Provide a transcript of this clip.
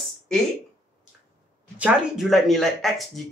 A. Cari julat nilai X jika